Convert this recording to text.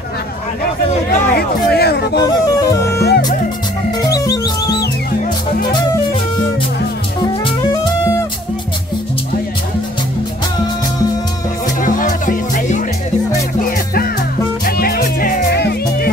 Aquí está el peluche.